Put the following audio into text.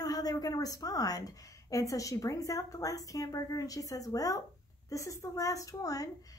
How they were going to respond. And so she brings out the last hamburger and she says, well, this is the last one.